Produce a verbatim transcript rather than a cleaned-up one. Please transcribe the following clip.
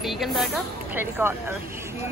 Vegan burger. Katie got a huge